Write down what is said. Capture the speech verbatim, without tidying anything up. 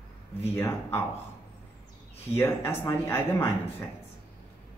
Wir auch. Hier erstmal die allgemeinen Facts.